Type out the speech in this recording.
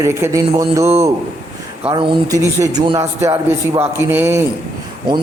রেখে দিন বন্ধু, কারণ 29শে জুন আসতে আর বেশি বাকি নেই।